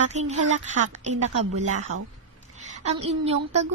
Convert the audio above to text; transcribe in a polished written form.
Aking halakhak ay nakabulahaw. Ang inyong.